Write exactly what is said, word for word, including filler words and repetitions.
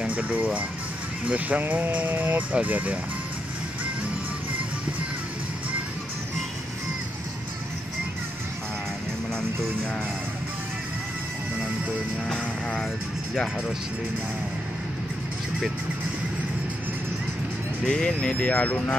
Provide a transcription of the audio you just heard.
Yang kedua, besengut aja dia. Hmm. Nah, ini menantunya, menantunya Hajah Roslina Sepit. Di ini di alun-alun.